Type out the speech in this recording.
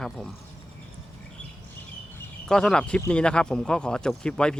ครับผม ก็สำหรับคลิปนี้นะครับ ผมก็ขอจบคลิปไว้